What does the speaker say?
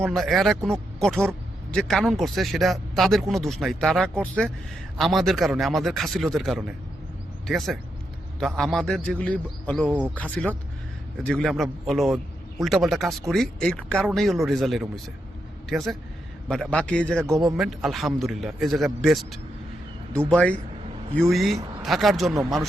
এরা কোনো কঠোর যে কানুন করছে সেটা তাদের কোনো দোষ নাই, তারা করছে আমাদের কারণে, আমাদের খাসিলতের কারণে, ঠিক আছে? তো আমাদের যেগুলি হলো খাসিলত, যেগুলি আমরা হলো উল্টাপাল্টা কাজ করি, এই কারণেই হলো রেজাল্ট এরকম হয়েছে, ঠিক আছে? বাট বাকি এই জায়গায় গভর্নমেন্ট আলহামদুলিল্লাহ এই জায়গায় best. Dubai UAE থাকার জন্য মানুষ।